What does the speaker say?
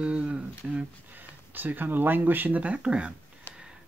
to kind of languish in the background.